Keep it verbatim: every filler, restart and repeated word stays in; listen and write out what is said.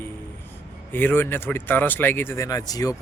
હિરોઈનને થોડી તરસ લાગી હતી, તેના જીઓ.